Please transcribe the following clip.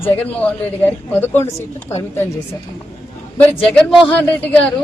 జగన్మోహన్ రెడ్డి గారికి 11 సీట్లు పరిమితం చేశారు. మరి జగన్మోహన్ రెడ్డి గారు.